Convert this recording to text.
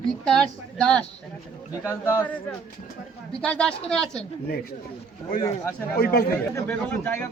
বিকাশ দাস। বিকাশ দাস। বিকাশ দাস কিনে আছেন? ওই পাশ থেকে। বেরোনোর জায়গা।